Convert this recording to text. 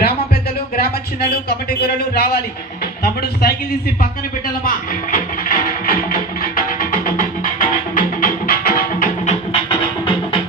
గ్రామ పెద్దలు, గ్రామ చిన్నలు, కమిటీ గురులు రావాలి. తమ్ముడు సైకిల్ తీసి పక్కన పెట్టాలమ్మా.